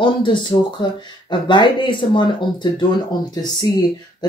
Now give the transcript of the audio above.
Onderzoeken bij deze man om te doen, om te zien dat.